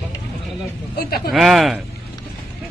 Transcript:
Ah.